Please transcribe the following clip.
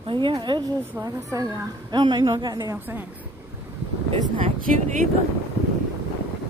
But yeah, it's just like I say, y'all, it don't make no goddamn sense. It's not cute either.